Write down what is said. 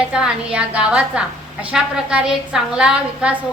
आणि या गावाचा अशा प्रकारे चांगला विकास.